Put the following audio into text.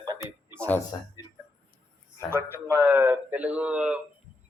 Sir, sir. Sir. కొంచెం తెలుగు.